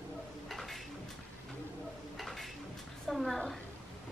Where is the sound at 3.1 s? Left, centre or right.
Centre.